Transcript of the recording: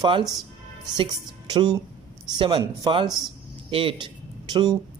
False. 6 true. 7 false. 8 true.